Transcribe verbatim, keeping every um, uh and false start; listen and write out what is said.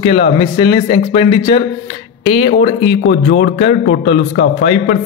के अलावा miscellaneous expenditure ए और ई को जोड़कर टोटल उसका फाइव परसेंट।